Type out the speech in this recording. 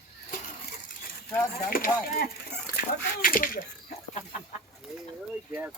ওই।